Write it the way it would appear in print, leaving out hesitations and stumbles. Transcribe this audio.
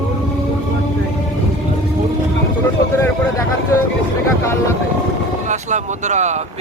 চলুন বন্ধুরা, এরপরে দেখাচ্ছে কালনাতে। আসলাম বন্ধুরা।